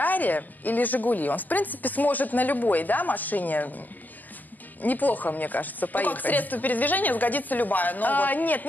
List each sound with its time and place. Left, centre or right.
0.0 s a woman's voice: left
4.8 s a woman's voice: left